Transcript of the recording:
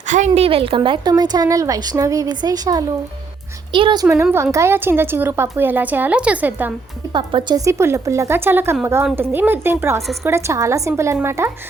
Hi అండి, welcome back to my channel Vaishnavi విశేషాలు. ఈరోజు మనం వంకాయ చింత చిగురు పప్పు ఎలా చేయాలో చూసేద్దాం. ఈ పప్పు వచ్చేసి పుల్ల పుల్లగా చాలా కమ్మగా ఉంటుంది. మరి దీని ప్రాసెస్ కూడా చాలా సింపుల్ అనమాట.